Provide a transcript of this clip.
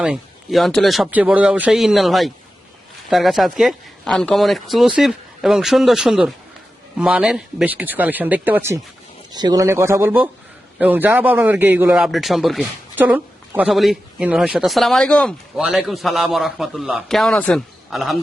এই অঞ্চলের সবচেয়ে বড় ব্যবসায়ী ইন্নাল ভাই, তার কাছে আজকে আনকমন এক্সক্লুসিভ এবং সুন্দর সুন্দর মানের বেশ কিছু কালেকশন দেখতে পাচ্ছি, সেগুলো নিয়ে কথা বলবো এবং জানাবো আপনাদেরকে এইগুলোর আপডেট সম্পর্কে। চলুন কথা বলি ইন্নাল ভাইয়ের সাথে। আসসালামু আলাইকুম। ওয়ালাইকুম সালাম রহমতুল্লাহ। কেমন আছেন? আলহামদুলিল্লাহ।